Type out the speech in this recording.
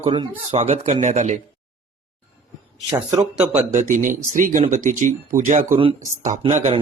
करून स्वागत करण्यात आले. शास्त्रोक्त पद्धतीने श्री गणपतीची पूजा करून स्थापना करण्यात.